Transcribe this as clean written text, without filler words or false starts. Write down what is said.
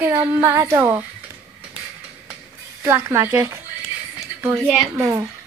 On my door. Black magic. But yeah. More.